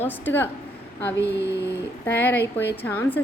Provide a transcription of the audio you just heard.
ఫాస్ట్గా అవి తయారైపోయే ఛాన్సెస్.